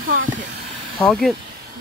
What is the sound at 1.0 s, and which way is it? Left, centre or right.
Speech, centre.